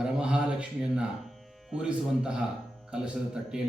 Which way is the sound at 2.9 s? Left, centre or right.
Right.